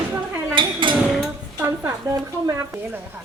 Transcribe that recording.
ช่วงไฮไลท์คือตอนสัตว์เดินเข้ามานี้เลยค่ะ